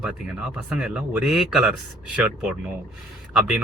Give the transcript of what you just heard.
பார்த்தீங்கன்னா பசங்க எல்லாம் ஒரே கலர்ஸ் ஷர்ட் போடணும் அப்படின்னு.